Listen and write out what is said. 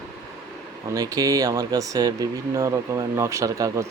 অনেকেই আমার কাছে বিভিন্ন রকমের নকশার কাগজ।